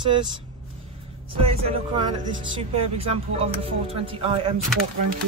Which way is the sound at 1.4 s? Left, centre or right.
Centre.